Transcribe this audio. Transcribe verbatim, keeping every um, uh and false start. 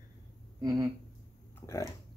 Mm-hmm. Okay.